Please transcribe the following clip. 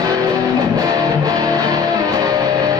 (no speech)